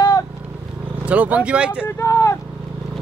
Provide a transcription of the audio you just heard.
चलो पंकी भाई।